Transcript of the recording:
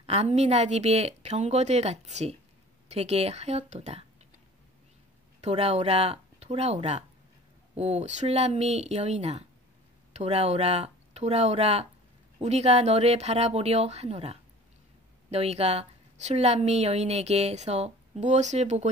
암미나딥의 병거들 같이 되게 하였도다. 돌아오라, 돌아오라, 오 술람미 여인아. 돌아오라, 돌아오라, 우리가 너를 바라보려 하노라. 너희가 술람미 여인에게서 무엇을 보고